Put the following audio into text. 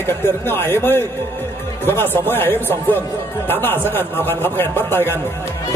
Căn tươn ꞌnọi ải ꞌếm ơi. Vâng ạ, song ꞌmới ải ꞌếm song phương. Táng nả sắc căn, au căn khắm khen bắt tay căn.